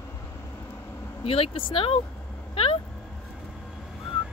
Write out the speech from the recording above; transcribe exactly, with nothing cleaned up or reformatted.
You like the snow? Huh?